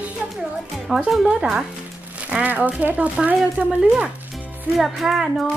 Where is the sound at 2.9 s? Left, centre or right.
Right.